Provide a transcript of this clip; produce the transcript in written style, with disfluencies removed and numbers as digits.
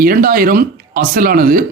2000 அசலானது.